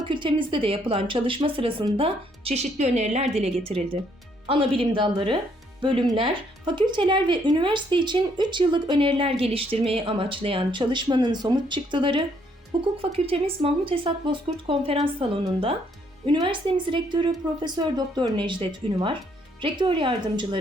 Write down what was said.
Fakültemizde de yapılan çalışma sırasında çeşitli öneriler dile getirildi. Anabilim dalları, bölümler, fakülteler ve üniversite için 3 yıllık öneriler geliştirmeyi amaçlayan çalışmanın somut çıktıları, Hukuk Fakültemiz Mahmut Esat Bozkurt Konferans Salonu'nda Üniversitemiz Rektörü Profesör Doktor Necdet Ünüvar, Rektör Yardımcıları